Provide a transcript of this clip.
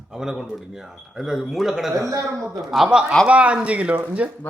அவனை கொண்டு விட்டீங்க. இல்ல, மூளை கடை. எல்லாரும் மொத்தம். அவ 5 கிலோ இங்க.